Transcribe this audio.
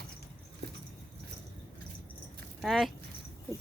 ไป